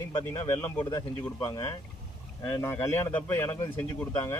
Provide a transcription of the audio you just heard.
பார்த்தீங்கன்னா வெல்லம் போட்டு தான் செஞ்சு கொடுப்பாங்க. நான் கல்யாணத்தப்ப எனக்கும் இது செஞ்சு கொடுத்தாங்க.